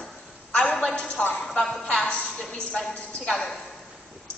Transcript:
I would like to talk about the past that we spent together.